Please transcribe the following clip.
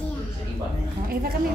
Oh, Eva, come here.